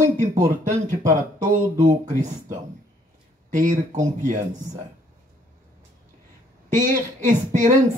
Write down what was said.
Muito importante para todo cristão, ter confiança, ter esperança.